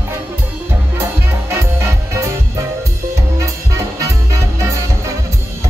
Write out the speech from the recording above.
(no speech)